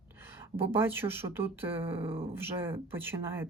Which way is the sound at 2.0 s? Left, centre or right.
Right.